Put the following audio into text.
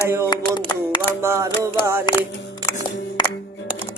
ও বন্ধু আমার বাড়ি।